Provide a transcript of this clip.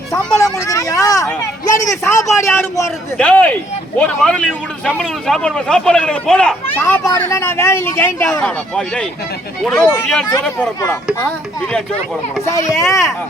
சம்பளம் கொடுக்குறீங்க, எனக்கு சாப்பாடு யாரு போடுறது? டேய், ஒரு வாரம் லீவு கொடுத்து சம்பளம் கொடுத்து சாப்பாடு சாப்பாடு கிடையாது, போடா. சாப்பாடுல நான் வேலையில ஜாயிண்ட் ஆகிறேன். அட பாவி, டேய், உனக்கு பிரியாணி சோறே போற, போடா. ஆ? பிரியாணி சோறே போற, போடா. சரி.